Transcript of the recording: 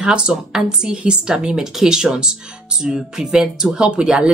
Have some antihistamine medications to help with their.